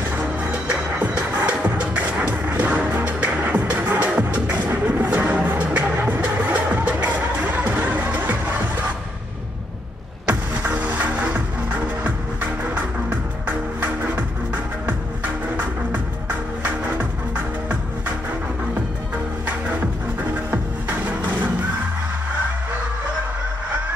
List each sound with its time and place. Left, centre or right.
0.2 s music: right
10.7 s music: right
13.5 s music: right